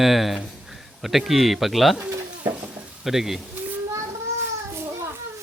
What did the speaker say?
হ্যাঁ, ওটা কি পাগলা? ওটা কি?